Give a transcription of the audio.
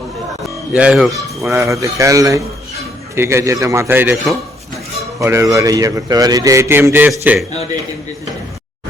যাই হোক, ওনার হয়তো খেয়াল নাই। ঠিক আছে, এটা মাথায় রেখো, পরের বারে ইয়ে করতে পারে। এটা এটিএম যে এসছে। হ্যাঁ, ওটা এটিএম এসেছে।